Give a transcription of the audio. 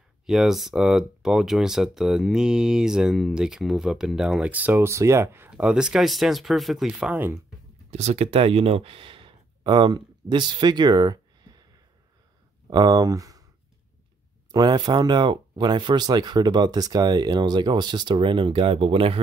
He has ball joints at the knees, and they can move up and down like so. So yeah, this guy stands perfectly fine. Just look at that, you know. This figure, when I found out, when I first like heard about this guy, and I was like, oh, it's just a random guy. But when I heard